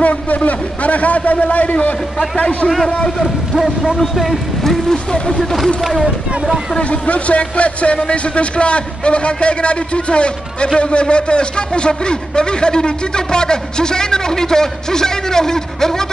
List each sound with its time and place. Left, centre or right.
0.0 s a man's voice: left
2.3 s a man's voice: left
3.5 s speech: centre
4.9 s a man's voice: left
5.4 s speech: centre
6.8 s a man's voice: left; by 16.1 s centre